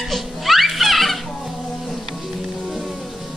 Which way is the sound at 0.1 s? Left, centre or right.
Centre.